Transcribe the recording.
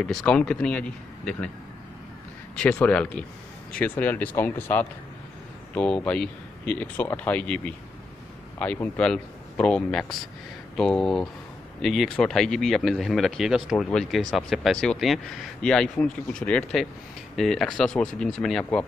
Discount कितनी है जी, देख लें, 600 रियाल की, 600 रियाल डिस्काउंट के साथ। तो भाई ये 128 GB iPhone 12 Pro Max, तो ये 128 GB अपने जहन में रखिएगा, स्टोरेज वाइज के हिसाब से पैसे होते हैं। ये आईफोन के कुछ रेट थे एक्स्ट्रा सोर्स जिनसे मैंने आपको।